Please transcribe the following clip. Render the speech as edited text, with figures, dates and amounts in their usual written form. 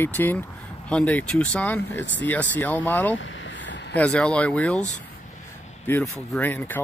18 Hyundai Tucson. It's the SEL model. Has alloy wheels, beautiful gray in color.